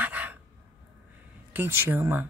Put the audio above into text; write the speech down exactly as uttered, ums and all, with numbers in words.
Quem te ama.